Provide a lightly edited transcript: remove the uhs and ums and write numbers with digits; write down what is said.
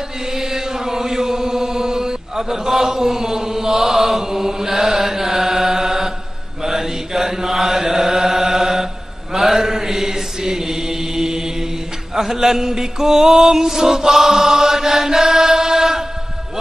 العيون. أبقاكم الله لنا ملكا على مر السنين. أهلا بكم سلطاننا.